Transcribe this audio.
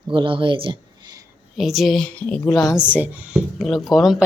গোলা হয়ে যায়। এই যে এগুলো আনছে, এগুলো গরম।